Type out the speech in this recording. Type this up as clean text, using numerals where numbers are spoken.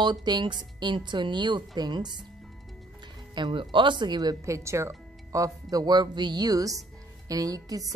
Old things into new things. And we also give you a picture of the word we use, and you can.